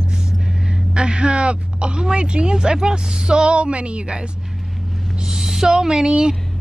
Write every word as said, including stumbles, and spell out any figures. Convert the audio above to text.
I have all my jeans. I brought so many, you guys. So many.